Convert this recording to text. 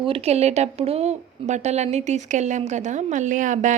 ఊరికి వెళ్ళేటప్పుడు బట్టలన్నీ తీసుకెళ్ళాం కదా, మళ్ళీ ఆ బ్యాగ్.